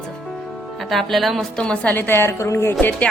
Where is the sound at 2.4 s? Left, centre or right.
Left.